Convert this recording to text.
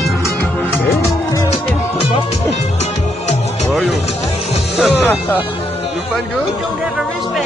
How are you? You find good? Don't have a wristband.